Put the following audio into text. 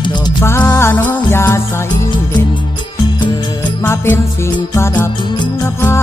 ดอกฟ้าน้องยาใสเด่น เกิดมาเป็นสิ่งประดับนภา